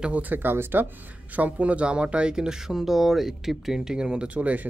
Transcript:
এটা হচ্ছে কামিজটা, সম্পূর্ণ জামাটাই কিন্তু সুন্দর একটি প্রিন্টিং এর মধ্যে চলে এসেছে।